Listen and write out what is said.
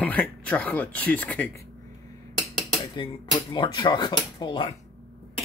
Make chocolate cheesecake. I think put more chocolate. Hold on.